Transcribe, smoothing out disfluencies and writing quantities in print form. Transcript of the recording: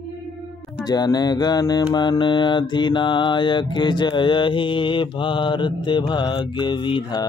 जन गण मन अधिनायक जय हे भारत भाग्य विधाता।